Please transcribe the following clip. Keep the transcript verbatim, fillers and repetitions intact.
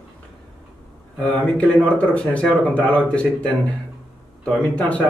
Mikkelin ortodoksinen seurakunta aloitti sitten toimintansa.